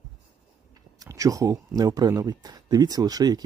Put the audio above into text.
Чохол неопреновий. Дивіться лише, який.